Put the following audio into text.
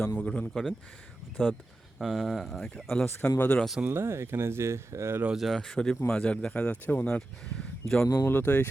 জন্মগ্রহণ করেন। অর্থাৎ আলহাজ খান বাহাদুর আহসানুল্লাহ, এখানে যে রওজা শরীফ মাজার দেখা যাচ্ছে, ওনার জন্ম মূলত এই।